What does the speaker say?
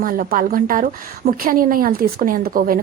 పాల్గొంటారు. ముఖ్య నిర్ణయాలు తీసుకునేందుకు.